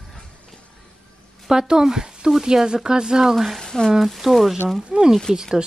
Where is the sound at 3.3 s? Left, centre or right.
Centre.